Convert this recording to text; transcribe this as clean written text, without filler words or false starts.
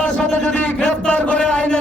সাথে যদি গ্রেফতার করে আইনের।